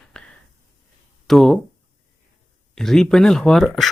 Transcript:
তো রিপ্যানেল হওয়ার